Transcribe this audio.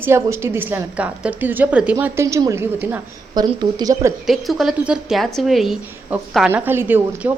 या गोष्टी दिसल्या नाहीत का? तर ती तुझ्या प्रतिमा आत्यांची मुलगी होती ना. परंतु तिच्या प्रत्येक चुकाला तू जर त्याच वेळी कानाखाली देऊन किंवा